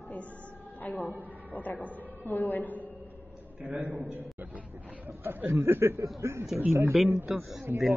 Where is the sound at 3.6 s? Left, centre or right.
Right.